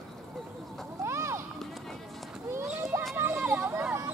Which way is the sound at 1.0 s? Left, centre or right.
Right.